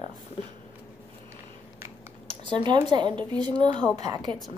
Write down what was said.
Sometimes I end up using the whole packet.